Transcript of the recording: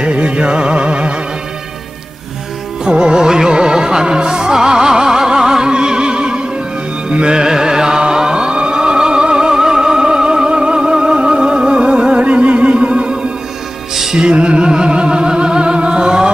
고요한 사랑이 메아리 친다.